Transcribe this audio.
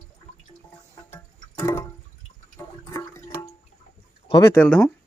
হবে তেল দেখো।